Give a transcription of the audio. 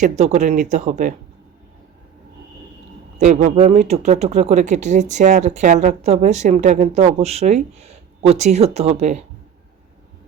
সেদ্ধ করে নিতে হবে। তো এভাবে আমি টুকরা টুকরা করে কেটে নিচ্ছি। আর খেয়াল রাখতে হবে সিমটা কিন্তু অবশ্যই কচি হতে হবে।